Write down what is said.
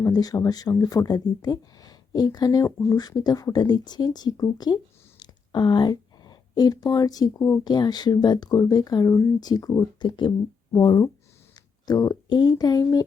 আমাদের সবার সঙ্গে ফোঁটা দিতে। এখানে অনুস্মিতা ফোঁটা দিচ্ছে চিকুকে, আর এরপর চিকু ওকে আশীর্বাদ করবে, কারণ চিকু ওর থেকে বড়। তো এই টাইমে।